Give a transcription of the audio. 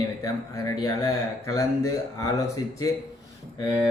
நிமித்தம் அதனடியால் கலந்து ஆலோசித்து.